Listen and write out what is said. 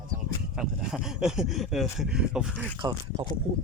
ช่างเถอะนะ เออเขาก็พูด